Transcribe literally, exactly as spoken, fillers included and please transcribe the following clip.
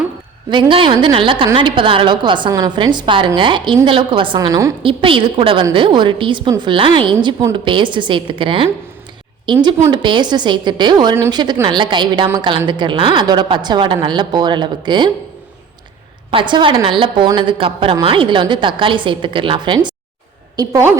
வெங்காயம் வந்து நல்லா கண்ணாடி பதம் அளவுக்கு வசங்கணும் ஃப்ரெண்ட்ஸ். பாருங்கள், இந்த அளவுக்கு வசங்கணும். இப்போ இது கூட வந்து ஒரு டீஸ்பூன் ஃபுல்லாக நான் இஞ்சி பூண்டு பேஸ்ட்டு சேர்த்துக்கிறேன். இஞ்சி பூண்டு பேஸ்ட்டு சேர்த்துட்டு ஒரு நிமிஷத்துக்கு நல்லா கைவிடாமல் கலந்துக்கிறலாம். அதோட பச்சை வாடை நல்லா போகிற அளவுக்கு. பச்சை வாடை நல்லா போனதுக்கு அப்புறமா இதில் வந்து தக்காளி சேர்த்துக்கிடலாம் ஃப்ரெண்ட்ஸ். இப்போது.